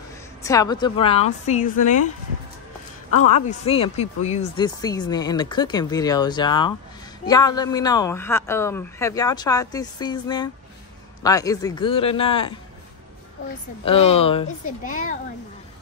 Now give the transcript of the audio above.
Tabitha Brown seasoning. Oh, I be seeing people use this seasoning in the cooking videos, y'all. Y'all let me know. Have y'all tried this seasoning? Like, is it good or not? Or is it bad? Is it bad or not?